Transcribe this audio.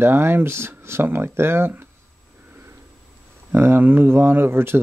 Dimes, something like that. And then move on over to